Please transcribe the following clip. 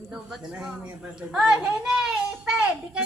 Hoy, Hene! Ipe! Di ka.